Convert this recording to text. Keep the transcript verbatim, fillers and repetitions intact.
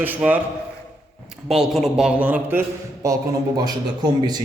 Var. Balkonu bağlanıbdır. Balkonun bu başında kombi üçün.